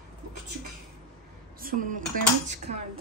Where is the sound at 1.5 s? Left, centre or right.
Right.